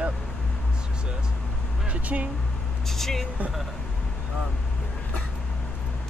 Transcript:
Success. Cha-ching. Cha-ching.